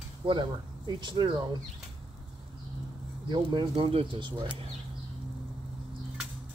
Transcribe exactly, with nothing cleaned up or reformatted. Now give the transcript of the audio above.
Whatever. Each their own. The old man's gonna do it this way.